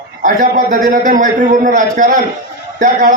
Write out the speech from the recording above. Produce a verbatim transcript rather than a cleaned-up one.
अशा पद्धतीनं ते मैत्रीपूर्ण राजकारण त्या काळात.